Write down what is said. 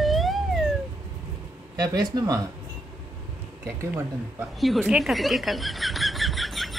ஏன் பேசணுமா? கேட்கவே மாட்டேன்ப்பா. கேட்காது கேட்காது.